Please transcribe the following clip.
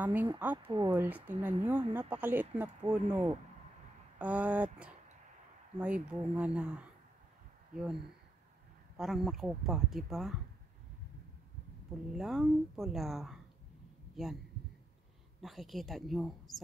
Aming apple. Tingnan nyo, napakaliit na puno. At may bunga na. Yun. Parang makupa, di ba? Pulang pula. Yan. Nakikita nyo.